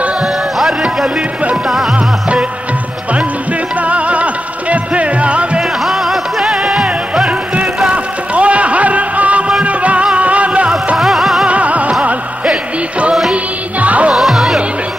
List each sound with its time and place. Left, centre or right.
0.2 s music: centre
2.0 s music: right
3.8 s music: right
5.6 s music: centre
7.2 s music: right
11.0 s music: centre
11.4 s music: right
13.3 s music: right
14.1 s music: centre